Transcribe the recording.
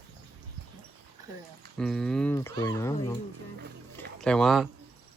เคย อืมเคยนะน้อง แต่ว่า